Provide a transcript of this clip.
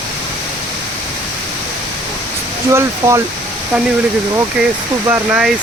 Jewel fall தண்ணி விழுகுது. Okay, super, nice.